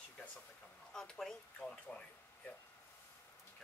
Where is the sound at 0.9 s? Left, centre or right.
Centre.